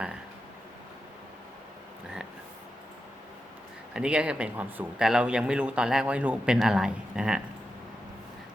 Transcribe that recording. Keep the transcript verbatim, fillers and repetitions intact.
นะฮะ อันนี้ก็จะเป็นความสูง แต่เรายังไม่รู้ตอนแรกว่าไม่รู้เป็นอะไรนะฮะ